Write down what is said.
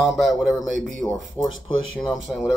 Combat, whatever it may be, or force push, you know what I'm saying? Whatever.